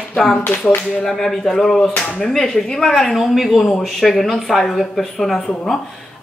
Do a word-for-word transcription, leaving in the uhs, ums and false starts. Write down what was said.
Tanto soldi nella mia vita, loro lo sanno. Invece chi magari non mi conosce, che non sa io che persona sono,